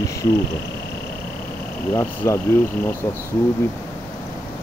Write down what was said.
De chuva. Graças a Deus, o nosso açude.